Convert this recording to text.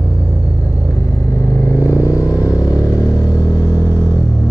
(no speech)